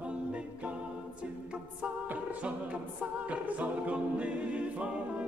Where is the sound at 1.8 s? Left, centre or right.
Right.